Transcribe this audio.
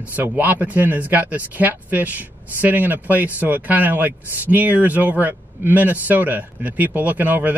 So Wahpeton has got this catfish sitting in a place so it kind of like sneers over at Minnesota, and the people looking over